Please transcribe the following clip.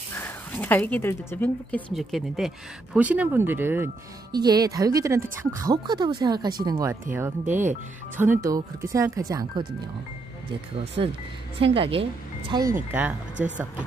다육이들도 좀 행복했으면 좋겠는데 보시는 분들은 이게 다육이들한테 참 가혹하다고 생각하시는 것 같아요. 근데 저는 또 그렇게 생각하지 않거든요. 이제 그것은 생각의 차이니까 어쩔 수 없겠죠.